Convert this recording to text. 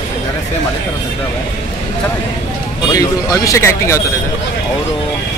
ಇದ್ದಾರೆ, ಸೇಮ್ ಅದೇ ಥರ ಇದ್ದಾವೆ, ಚೆನ್ನಾಗಿದೆ. ಓಕೆ, ಇದು ಅಭಿಷೇಕ್ ಆ್ಯಕ್ಟಿಂಗ್ ಯಾವ ಥರ ಇದೆ? ಅವರು.